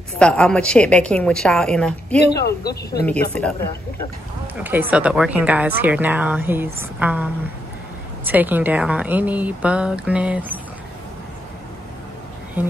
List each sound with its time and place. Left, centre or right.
0.2 s a woman's voice: centre
2.4 s speech: left
3.1 s a woman's voice: centre
4.6 s a woman's voice: centre
8.3 s a woman's voice: centre
12.6 s speech: centre